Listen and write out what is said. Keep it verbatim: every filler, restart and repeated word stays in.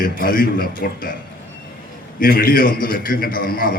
பதிவுல போட்ட நீ வெளியே வந்து வெக்கம் கட்டதனமா அதை.